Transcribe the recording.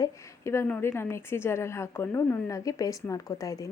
ಇವಾಗ ನೋಡಿ, ನಾನು ಮಿಕ್ಸಿ ಜಾರಲ್ಲಿ ಹಾಕ್ಕೊಂಡು ನುಣ್ಣಗೆ ಪೇಸ್ಟ್ ಮಾಡ್ಕೋತಾ ಇದ್ದೀನಿ.